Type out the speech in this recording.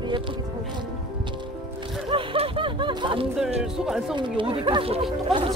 예쁘게 잘 사네. 남들 속 안 썩는 게 어디 있겠어. 똑같이.